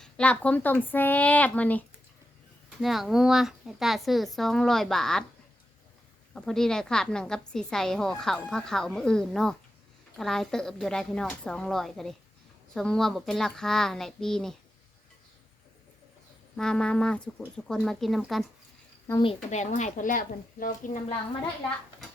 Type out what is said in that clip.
ลาบขมต้มแซ่บมื้อนี้ เนื้องัวแม่ตาซื้อ200 บาท ก็พอดีได้คาบหนึ่งกับสิใส่ห่อข้าวพาข้าวมื้ออื่นเนาะ ก็หลายเติบอยู่ได้พี่น้อง200ก็ดิ สมงัวบ่เป็นราคาในปีนี้ มามามาสุขุสุคนมากินนำกัน น้องหมีก็แบ่งมาให้เพิ่นแล้วเพิ่นรอกินน้ำลังมาได้ละ